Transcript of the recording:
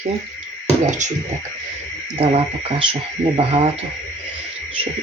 Я чуть так дала поки що небагато, щоб.